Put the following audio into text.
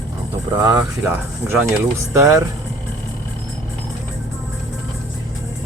Dobra, chwila. Grzanie luster.